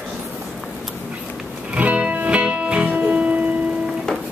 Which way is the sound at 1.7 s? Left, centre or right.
Right.